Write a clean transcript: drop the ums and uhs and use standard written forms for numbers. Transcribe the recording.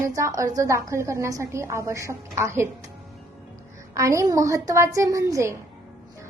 अर्ज दाखल करण्यासाठी आवश्यक आहेत. आणि महत्त्वाचे म्हणजे